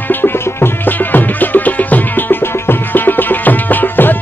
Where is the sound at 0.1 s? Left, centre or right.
Left.